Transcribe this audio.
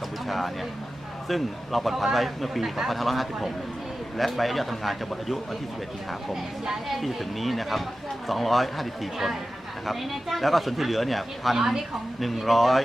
กัมพูชาเนี่ย ซึ่งเราผ่อนผันไว้เมื่อปี 2556 และใบอนุญาตทำงานจะหมดอายุวันที่ 11 สิงหาคมที่จะถึงนี้นะครับ 254 คนนะครับ แล้วก็ส่วนที่เหลือเนี่ย